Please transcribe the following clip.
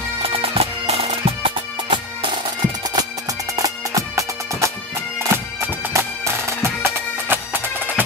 (no speech)